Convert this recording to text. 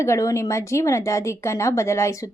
ನಿಮ್ಮ ಜೀವನದ ದಿಕ್ಕನ್ನು ಬದಲಾಯಿಸುತ್ತವೆ.